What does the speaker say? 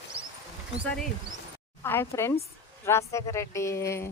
ఒకసారి. Hi friends, Rajasekhara Reddy.